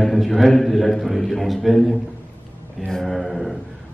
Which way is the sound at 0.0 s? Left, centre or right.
Centre.